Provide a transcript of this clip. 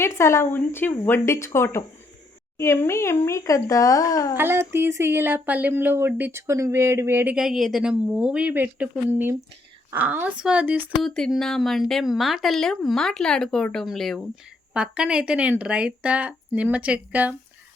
Minutes అలా ఉంచి వడ్డించుకోవటం. ఎమ్మి ఎమ్మి కదా. అలా తీసి ఇలా పళ్ళెంలో వడ్డించుకొని వేడి వేడిగా ఏదైనా మూవీ పెట్టుకుని ఆస్వాదిస్తూ తిన్నామంటే మాటలు లేవు, మాట్లాడుకోవటం లేవు. పక్కనైతే నేను రైతా, నిమ్మ చెక్క.